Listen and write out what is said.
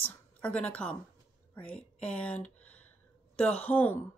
Are going to come, right? And the home.